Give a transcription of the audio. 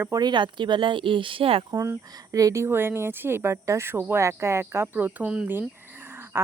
তারপরেই রাত্রিবেলা এসে এখন রেডি হয়ে নিয়েছি। এবারটা শোবো একা একা প্রথম দিন।